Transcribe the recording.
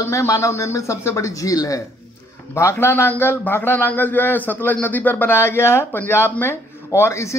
में मानव निर्मित सबसे बड़ी झील है। भाखड़ा नांगल जो है सतलज नदी पर बनाया गया है पंजाब में, और इसी।